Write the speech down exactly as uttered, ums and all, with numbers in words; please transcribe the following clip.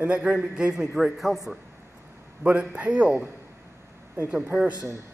And that gave me great comfort. But it paled in comparison.